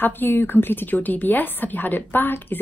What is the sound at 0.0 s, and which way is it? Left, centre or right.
Speech, left.